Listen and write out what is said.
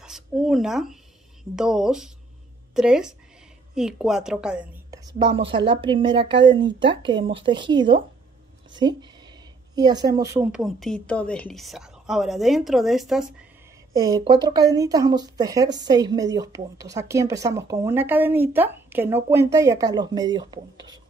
1, 2, 3 y 4 cadenitas. Vamos a la primera cadenita que hemos tejido, ¿sí? Y hacemos un puntito deslizado. Ahora, dentro de estas 4 cadenitas vamos a tejer 6 medios puntos. Aquí empezamos con una cadenita que no cuenta y acá los medios puntos.